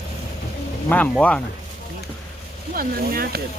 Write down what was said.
ม่ามบ่นะ ม่วนนั่นนะ